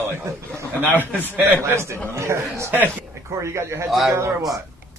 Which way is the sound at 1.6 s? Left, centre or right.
Right.